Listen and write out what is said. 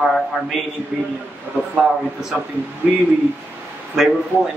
Our main ingredient, the flour, into something really flavorful.